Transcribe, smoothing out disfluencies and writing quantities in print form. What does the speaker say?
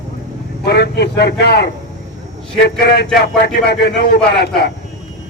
परंतु सरकार शेतकऱ्यांच्या पाठीमागे न उभा राहता.